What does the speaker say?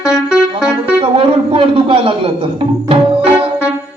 मग आता तुमचं वरून पोट दुखायला लागलं तर.